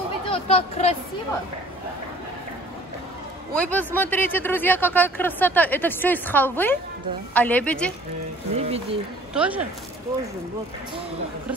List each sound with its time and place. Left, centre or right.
0.3 s speech: centre
3.5 s speech: centre
8.5 s speech: centre
9.3 s speech: centre